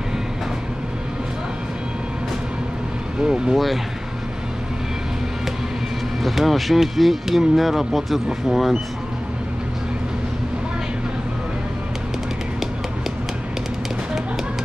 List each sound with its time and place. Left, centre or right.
3.2 s speech: right
3.5 s speech: centre
6.2 s speech: centre